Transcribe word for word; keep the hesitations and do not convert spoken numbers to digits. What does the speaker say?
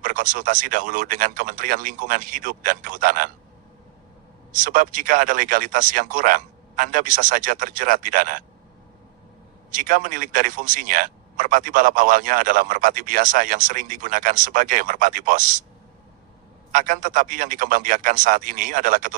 Berkonsultasi dahulu dengan Kementerian Lingkungan Hidup dan Kehutanan. Sebab jika ada legalitas yang kurang, Anda bisa saja terjerat pidana. Jika menilik dari fungsinya, merpati balap awalnya adalah merpati biasa yang sering digunakan sebagai merpati pos. Akan tetapi yang dikembangbiakkan saat ini adalah keturunan.